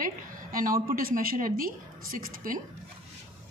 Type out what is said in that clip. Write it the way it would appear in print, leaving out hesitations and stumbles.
And output is measured at the sixth pin.